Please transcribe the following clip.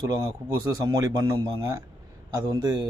சொல்லுவாங்க, குப்பூசு சம்மோலி பண்ணும்பாங்க. அது வந்து.